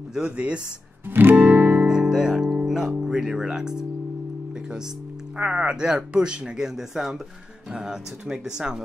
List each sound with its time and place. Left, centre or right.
0.1 s speech: centre
1.3 s music: right
1.9 s music: centre
3.0 s speech: centre
5.4 s speech: centre